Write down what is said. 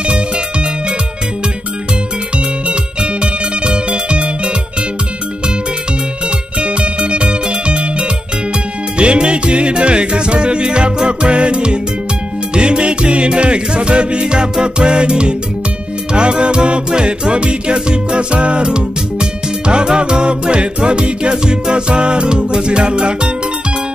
Kimi chi nekisose biikab kokwenyin, kimi chi nekisose biikab kokwenyin, ako kokwet ko biik chesib kosoru, ako kokwet ko biik chesib kosoru kosir alak.